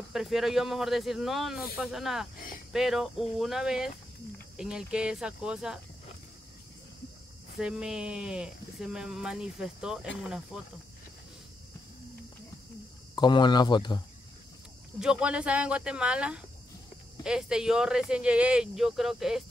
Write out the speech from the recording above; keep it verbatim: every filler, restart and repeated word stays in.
Prefiero yo mejor decir no, no pasa nada. Pero hubo una vez en el que esa cosa se me, se me manifestó en una foto. ¿Cómo en la foto? Yo cuando estaba en Guatemala, este, yo recién llegué, yo creo que